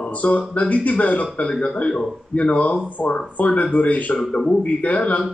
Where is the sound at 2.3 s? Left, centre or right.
Left.